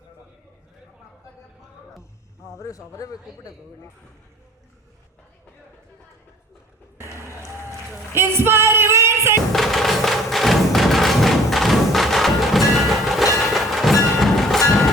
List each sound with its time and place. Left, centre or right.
2.0 s a sound: left
8.1 s music: right
9.5 s music: centre
13.4 s train: centre